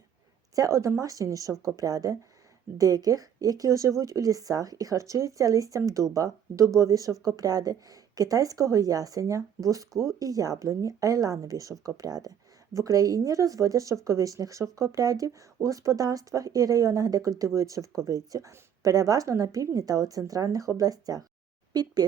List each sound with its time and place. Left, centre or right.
0.5 s speech: right